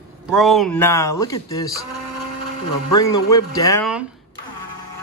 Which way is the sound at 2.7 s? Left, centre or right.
Left.